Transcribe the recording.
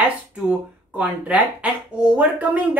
Has to contract and overcoming.